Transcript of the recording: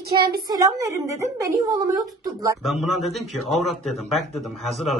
Bir selam verim dedim. Beni yuvalamaya tutturdular. Ben buna dedim ki avrat dedim, bak dedim hazır.